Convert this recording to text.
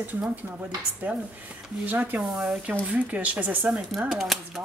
À tout le monde qui m'envoie des petites perles. Les gens qui ont vu que je faisais ça maintenant, alors je dis bon.